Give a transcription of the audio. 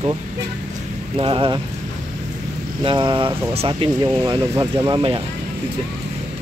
Ko na kausapin yung ano, gwardiya mamaya.